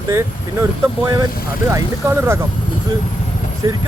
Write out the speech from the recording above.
പിന്നെ ഒരുത്തം പോയവൻ അത് അതിനേക്കാളും രകം. മീൻസ് ശരിക്കും.